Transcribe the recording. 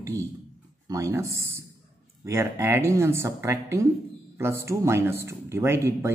T minus, we are adding and subtracting plus 2 minus 2 divided by.